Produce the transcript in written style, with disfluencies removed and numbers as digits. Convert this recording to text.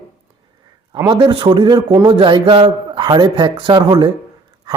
আমাদের শরীরের কোনো জায়গার হাড়ে ফ্র্যাকচার হলে।